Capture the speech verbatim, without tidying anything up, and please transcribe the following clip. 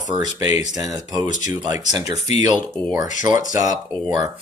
First base than opposed to like center field or shortstop or